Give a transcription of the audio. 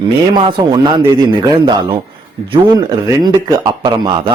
மே மாசம் 1ஆம் தேதி நிகழ்ந்தாலும் ஜூன் 2க்கு அப்புறமா தான்.